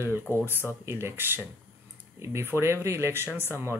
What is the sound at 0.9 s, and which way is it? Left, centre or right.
Speech, right.